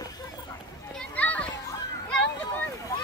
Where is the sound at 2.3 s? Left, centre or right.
Centre.